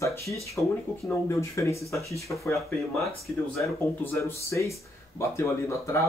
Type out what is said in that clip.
Estatística. O único que não deu diferença estatística foi a Pmax, que deu 0,06, bateu ali na trave.